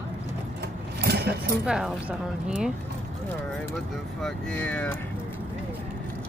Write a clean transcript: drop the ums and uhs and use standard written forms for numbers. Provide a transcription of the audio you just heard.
Got some valves on here. Alright, what the fuck, yeah.